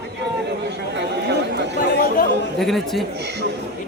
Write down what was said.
দেখে নিচ্ছি।